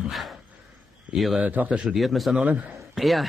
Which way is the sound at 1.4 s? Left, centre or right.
Centre.